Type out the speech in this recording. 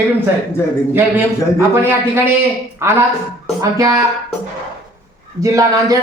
भीम साहेब. जय भीम. जय भीम. जय भीम. आपण या ठिकाणी आलात आमच्या जिल्हा नांदेड.